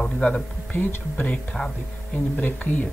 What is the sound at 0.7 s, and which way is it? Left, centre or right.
Speech, left.